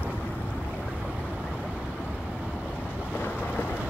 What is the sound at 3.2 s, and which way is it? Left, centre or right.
Thunder, left.